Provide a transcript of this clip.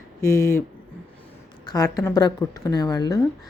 ఈ కాటన్ బ్రా కుట్టుకునే వాళ్ళు.